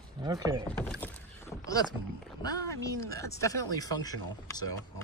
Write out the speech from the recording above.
Okay. Well, that's, I mean, that's definitely functional, so.